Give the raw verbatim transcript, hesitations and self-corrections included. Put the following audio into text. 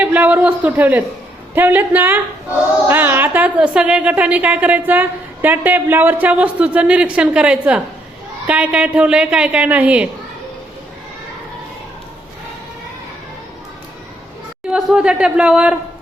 टेबलावर वस्तू ठेवलेत ठेवलेत ना? हा, आता सगळे गटाने काय करायचं? त्या टेबलावरच्या वस्तूचं निरीक्षण करायचं, काय काय ठेवलंय, काय काय नाही. वस्तू होत्या टेबलावर.